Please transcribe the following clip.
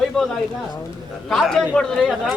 ಒಯ್ಬೋದಾ ಈಗ? ಕಾಸು ಹೆಂಗ್ ಕೊಡಿದ್ರಿ ಅದ?